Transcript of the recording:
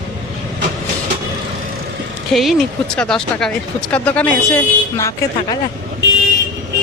খেয়েই নি ফুচকা 10 টাকার। এই ফুচকার দোকানে এসে না খেয়ে থাকা যায়?